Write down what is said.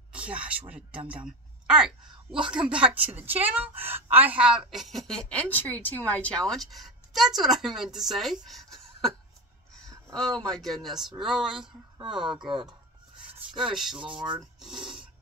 Gosh, what a dum-dum. All right, welcome back to the channel. I have an entry to my challenge. That's what I meant to say. Oh my goodness, really? Oh, good. Gosh, Lord.